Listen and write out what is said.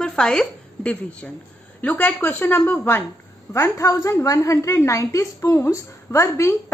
5, division. Look at question number 1. 1190 spoons were being